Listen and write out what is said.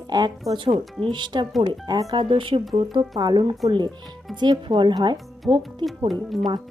এক বছর নিষ্ঠা ভরে একাদশী ব্রত পালন করলে যে ফল হয়, ভক্তি ভরে।